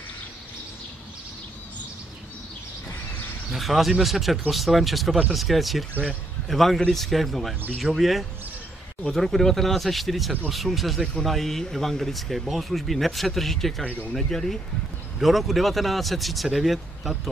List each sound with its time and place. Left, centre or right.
3.5 s speech: centre